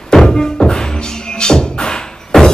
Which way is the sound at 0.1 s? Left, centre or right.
Centre.